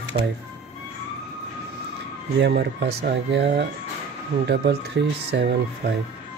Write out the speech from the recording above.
5, ये हमारे पास आ गया 3375।